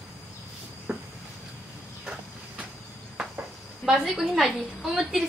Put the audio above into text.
Bachwi ko hinai di, omo 30.